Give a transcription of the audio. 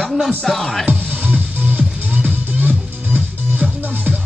Gangnam Style.